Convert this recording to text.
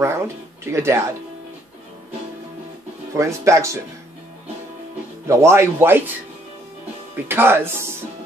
Round to your dad for inspection. Now why white? Because.